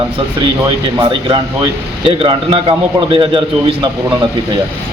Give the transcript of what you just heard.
સાંસદશ્રી હોય કે મારી ગ્રાન્ટ હોય, એ ગ્રાન્ટના કામો પણ 2024ના પૂર્ણ નથી થયા.